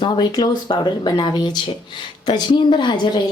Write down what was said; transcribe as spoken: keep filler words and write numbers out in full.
Weight loss powder બનાવીએ છીએ. તજની અંદર હાજર રહેલા.